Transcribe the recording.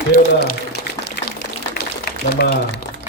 ಕೇವಲ ನಮ್ಮ.